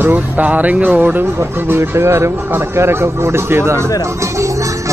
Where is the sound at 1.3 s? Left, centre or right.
Right.